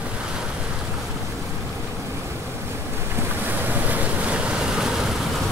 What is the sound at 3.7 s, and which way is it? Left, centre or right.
Waves, right.